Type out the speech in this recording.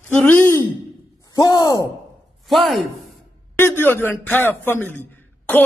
3, 4, 5. With your entire family.